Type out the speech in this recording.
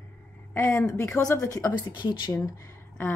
And because of the obviously kitchen,